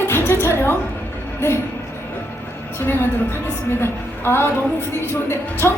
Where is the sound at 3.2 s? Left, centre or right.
Left.